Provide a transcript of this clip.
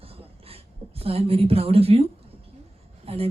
So I am very proud of you and I.